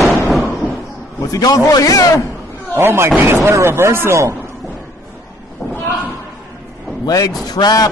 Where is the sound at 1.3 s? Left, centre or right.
Left.